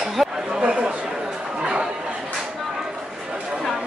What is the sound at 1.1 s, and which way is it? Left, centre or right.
Chatter, centre.